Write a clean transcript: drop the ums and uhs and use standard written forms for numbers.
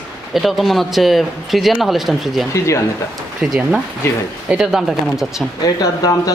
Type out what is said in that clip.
এটাও তো মনে হচ্ছে ফ্রিজিয়ান না হলস্টাইন ফ্রিজিয়ান? ফ্রিজিয়ান এটা। ফ্রিজিয়ান না? জি ভাই। এটার দামটা কেমন চাচ্ছেন? এটার দাম।